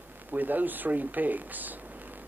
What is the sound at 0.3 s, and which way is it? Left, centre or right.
Speech, right.